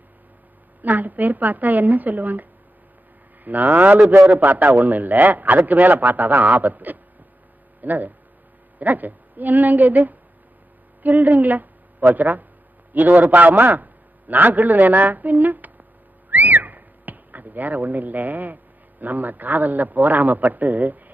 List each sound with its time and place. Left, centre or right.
0.8 s a man's voice: right